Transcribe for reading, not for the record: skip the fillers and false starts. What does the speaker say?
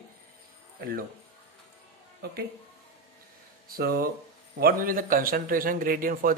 low. Okay, so what will be the concentration gradient for